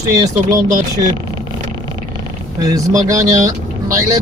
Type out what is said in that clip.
Jest oglądać zmagania najlepszych.